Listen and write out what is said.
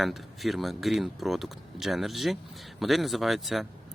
Фірми Green Product Genergy. Модель називається.